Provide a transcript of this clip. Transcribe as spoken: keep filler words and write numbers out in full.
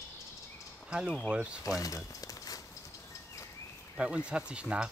Hallo Wolfsfreunde. Bei uns hat sich nach